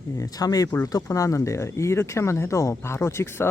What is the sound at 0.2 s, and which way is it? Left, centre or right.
Speech, left.